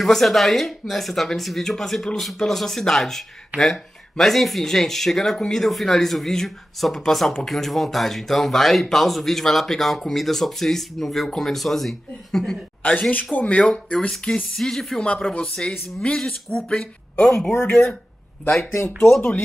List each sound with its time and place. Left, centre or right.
0.0 s speech: centre
13.1 s speech: left
13.9 s speech: centre
17.6 s speech: left
18.6 s speech: left